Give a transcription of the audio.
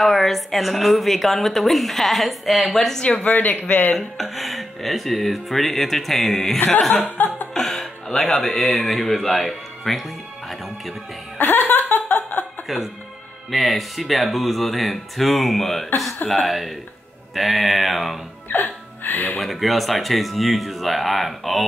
Hours and the movie Gone with the Wind Pass. And what is your verdict, Vin? That shit is pretty entertaining. I like how the end he was like, frankly, I don't give a damn. Cause, man, she bamboozled him too much. Like, damn. And then when the girl start chasing you, just like, I'm